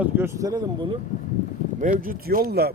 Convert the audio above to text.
Gösterelim bunu. Mevcut yolla.